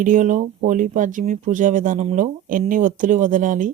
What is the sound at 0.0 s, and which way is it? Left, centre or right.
Speech, right.